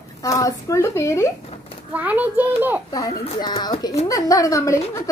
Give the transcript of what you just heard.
സ്കൂളിന്റെ പേര്? ഓക്കെ. ഇന്ന് എന്താണ് നമ്മൾ ഇന്നത്തെ